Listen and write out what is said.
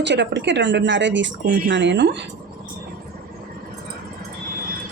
వచ్చేటప్పటికి 2.5 తీసుకుంటున్నా నేను.